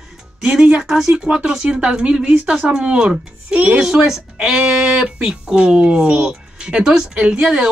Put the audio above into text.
Tiene ya casi 400,000 vistas, amor. Sí. Eso es épico. Sí. Entonces, el día de